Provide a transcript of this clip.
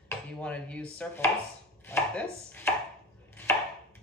You want to use circles like this.